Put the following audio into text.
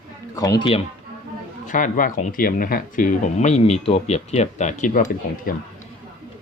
ของเทียม คาดว่าของเทียมนะฮะ คือผมไม่มีตัวเปรียบเทียบแต่คิดว่าเป็นของเทียม